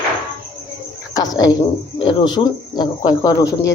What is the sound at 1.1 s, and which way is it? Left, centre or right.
Speech, centre.